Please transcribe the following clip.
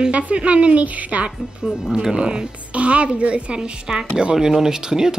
Das sind meine nicht starken Pokémon. Genau. Hä, wieso ist er nicht stark? Ja, weil du ihn noch nicht trainiert